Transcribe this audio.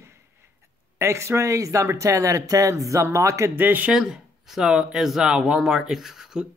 X-Rays, number 10 out of 10, Zamak edition. So is Walmart.